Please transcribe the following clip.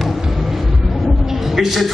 Et c'est